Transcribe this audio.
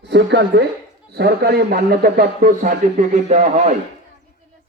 শিক্ষান্তে সরকারি মান্যতাপ্রাপ্ত সার্টিফিকেট দেওয়া হয়।